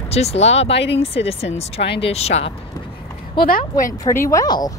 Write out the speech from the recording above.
Just law-abiding citizens trying to shop. Well, that went pretty well.